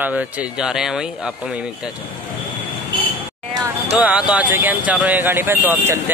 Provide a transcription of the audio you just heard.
अब जा रहे हैं वहीं, आपको वहीं मिलता है। तो यहाँ तो आ चुके हैं हम चारों एक गाड़ी पे, तो अब चलते हैं।